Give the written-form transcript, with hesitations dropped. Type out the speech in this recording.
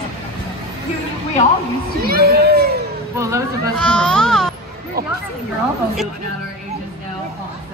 We all used to be. Well, those of us who are older, you're younger, you're almost out our ages now.